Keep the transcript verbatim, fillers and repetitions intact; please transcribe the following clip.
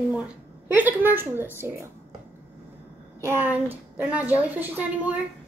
Anymore. Here's the commercial of this cereal. And they're not jellyfishes anymore.